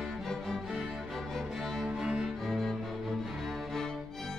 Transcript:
(no speech)